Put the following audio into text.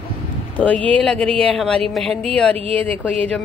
तो ये लग रही है हमारी मेहंदी। और ये देखो, ये जो।